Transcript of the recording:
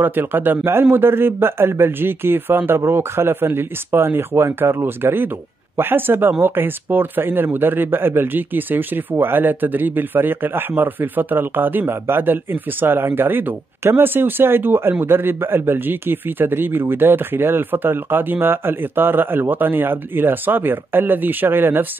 القدم مع المدرب البلجيكي فاندربروك خلفا للإسباني خوان كارلوس غاريدو. وحسب موقع سبورت فإن المدرب البلجيكي سيشرف على تدريب الفريق الأحمر في الفترة القادمة بعد الانفصال عن غاريدو، كما سيساعد المدرب البلجيكي في تدريب الوداد خلال الفترة القادمة الإطار الوطني عبد الإله صابر الذي شغل نفس